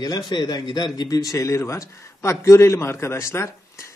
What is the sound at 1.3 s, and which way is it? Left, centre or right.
A man's voice, left.